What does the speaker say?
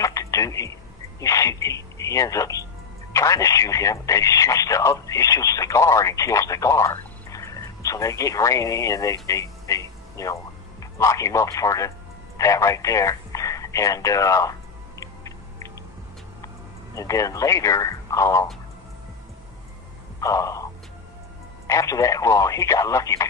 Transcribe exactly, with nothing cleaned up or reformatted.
What to do? He he shoot, he, he ends up trying to shoot him. They shoots the other, he shoots the guard and kills the guard. So they get Rainey and they, they, they you know, lock him up for the, that right there. And uh, and then later, um, uh, after that, well, he got lucky.